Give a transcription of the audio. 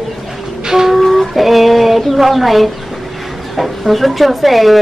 Thế đi ngon này nó rất cho xe.